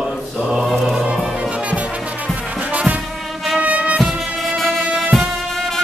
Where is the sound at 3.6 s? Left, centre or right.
Centre.